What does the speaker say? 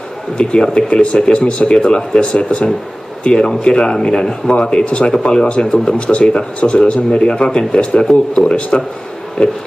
Wiki-artikkelissa ja ties missä tietolähteessä, että sen tiedon kerääminen vaatii itse asiassa aika paljon asiantuntemusta siitä sosiaalisen median rakenteesta ja kulttuurista. Et